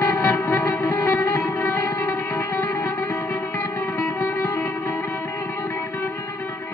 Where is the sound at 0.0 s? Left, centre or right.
Left.